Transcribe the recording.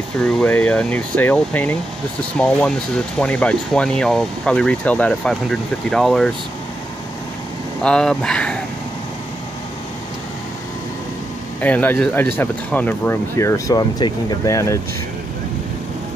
Through a new sale painting, just a small one. This is a 20 by 20. I'll probably retail that at $550. And I just have a ton of room here, so I'm taking advantage.